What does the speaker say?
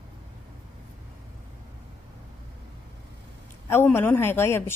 أول ما لونها يغير.